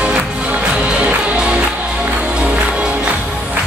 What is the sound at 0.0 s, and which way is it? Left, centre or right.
Music, centre.